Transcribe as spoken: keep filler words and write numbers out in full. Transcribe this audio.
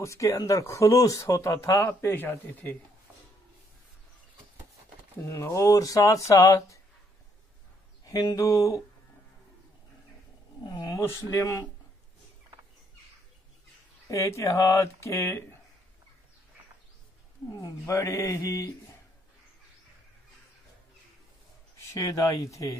उसके अंदर खुलूस होता था, पेश आते थे। और साथ साथ हिंदू मुस्लिम इत्तेहाद के बड़े ही शैदाई थे।